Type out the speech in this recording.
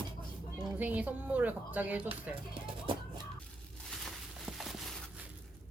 동생이 선물을 갑자기 해줬어요.